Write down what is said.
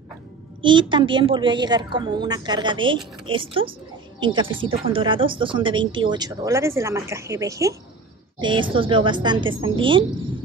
Y también volvió a llegar como una carga de estos en cafecito con dorado. Estos son de $28 de la marca GBG. De estos veo bastantes también.